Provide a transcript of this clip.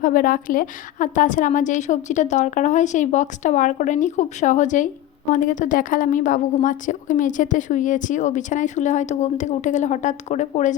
ভাবে রাখলে। আর তাছাড়া আমার যেই সবজিটা দরকার হয় সেই বক্সটা বার করে নিই খুব সহজেই। তোমাদেরকে তো দেখালামই বাবু ঘুমাচ্ছে, ওকে মেঝেতে শুইয়েছি। ও বিছানায় শুলে হয়তো ঘুম থেকে উঠে গেলে হঠাৎ করে পড়ে।